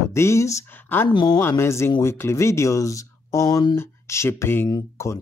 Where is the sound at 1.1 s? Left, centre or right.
Left.